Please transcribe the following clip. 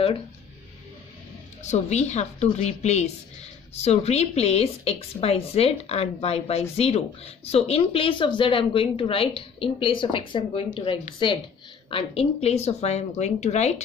So we have to replace. So replace x by z and y by 0. So in place of z I am going to write, in place of x I am going to write z, and in place of y I am going to write